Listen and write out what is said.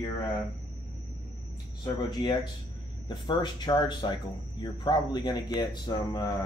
Your Cerbo GX, the first charge cycle, you're probably going to get some